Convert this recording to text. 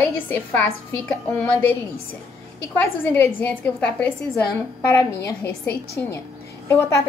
Além de ser fácil, fica uma delícia. E quais os ingredientes que eu vou estar precisando para a minha receitinha? Eu vou estar